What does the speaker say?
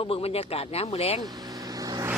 เบิ่งบรรยากาศยามมื้อแลง